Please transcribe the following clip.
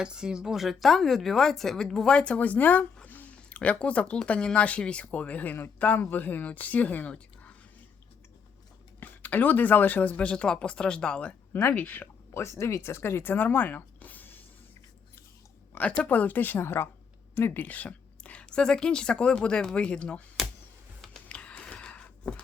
Боже, там відбувається возня, в яку заплутані наші військові гинуть, там гинуть, всі гинуть. Люди залишились без житла, постраждали. Навіщо? Ось дивіться, скажіть, це нормально? А це політична гра, не більше. Все закінчиться, коли буде вигідно.